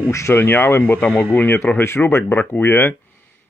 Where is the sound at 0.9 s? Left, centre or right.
Left.